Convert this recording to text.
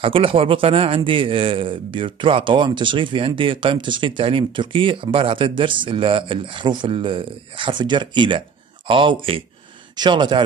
على كل الأحوال بالقناة عندي بتروح على قوائم التشغيل، في عندي قائمة تشغيل تعليم التركي. امبارح أعطيت درس الحروف حرف الجر إلى أو اي. إن شاء الله تعالى.